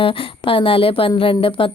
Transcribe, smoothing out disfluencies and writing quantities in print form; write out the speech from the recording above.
14, 12, 10.